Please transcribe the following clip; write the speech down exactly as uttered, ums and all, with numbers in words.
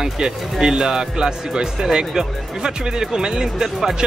Anche il classico easter egg. Vi faccio vedere com'è l'interfaccia.